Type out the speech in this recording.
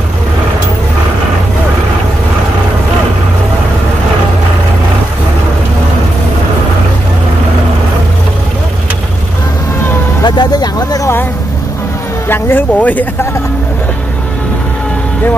Lên trên chứ dằn lắm nha các bạn, dằn như bụi. Nhưng mà